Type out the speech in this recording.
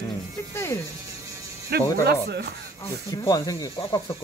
1대1. 를 거기다가 몰랐어요. 그 기포 안 생기게 꽉꽉 섞어.